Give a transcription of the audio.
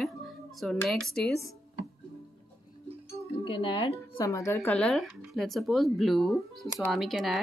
So next is you can add some other color. Let's suppose blue. So Swami can add.